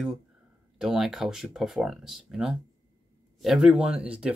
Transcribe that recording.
Don't like how she performs, you know? Everyone is different.